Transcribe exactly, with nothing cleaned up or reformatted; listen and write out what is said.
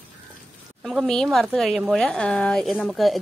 നമുക്ക് മീൻ വറുത്ത് കഴിയുമ്പോൾ നമുക്ക്.